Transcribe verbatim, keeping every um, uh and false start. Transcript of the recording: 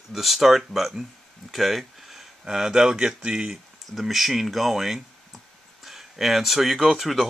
The start button, okay, uh, that'll get the, the machine going. And so you go through the